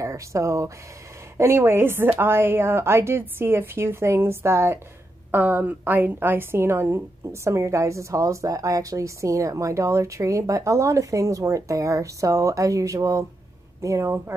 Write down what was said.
So anyways, I did see a few things that I seen on some of your guys' hauls that I actually seen at my Dollar Tree, but a lot of things weren't there. So as usual, you know,